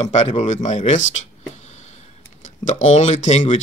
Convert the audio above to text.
Compatible with my wrist. The only thing which